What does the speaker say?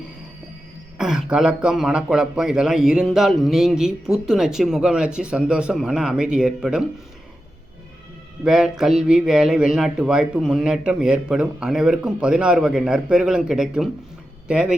கலக்கம், மனக்குழப்பம் இதெல்லாம் இருந்தால் நீங்கி புத்துணர்ச்சி, முகமலர்ச்சி, சந்தோஷம், மன அமைதி ஏற்படும். கல்வி, வேலை, வெளிநாட்டு வாய்ப்பு முன்னேற்றம் ஏற்படும். அனைவருக்கும் 16 வகை நற்பெயர்களும் கிடைக்கும். தேவை.